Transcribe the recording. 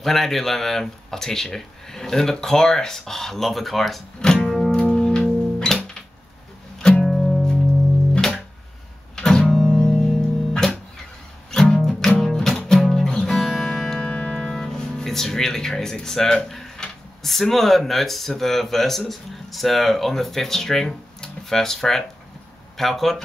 When I do learn them, I'll teach you. And then the chorus, oh, I love the chorus. It's really crazy. So similar notes to the verses. So on the fifth string, first fret, power chord.